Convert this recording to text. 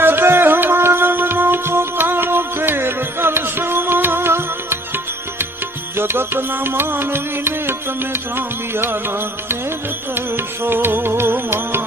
દેહ માનવનો તો કાળો ખેર કરશો, જગતના માનવીને તમે ત્રાંબિયાના ચેર કરશો.